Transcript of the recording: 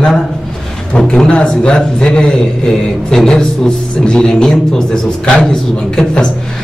Nada, porque una ciudad debe tener sus lineamientos de sus calles, sus banquetas.